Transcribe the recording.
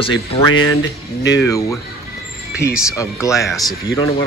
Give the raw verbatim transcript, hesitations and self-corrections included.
A brand new piece of glass. If you don't know what